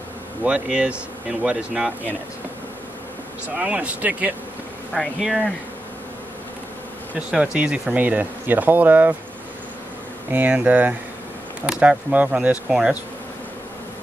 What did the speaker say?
What is and what is not in it. So I want to stick it right here, just so it's easy for me to get a hold of. And I'll start from over on this corner. It's